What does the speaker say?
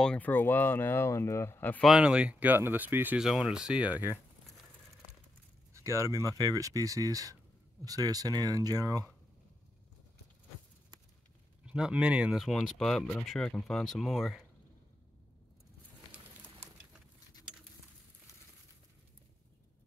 Walking for a while now, and I've finally gotten to the species I wanted to see out here. It's got to be my favorite species of Sarracenia in general. There's not many in this one spot, but I'm sure I can find some more.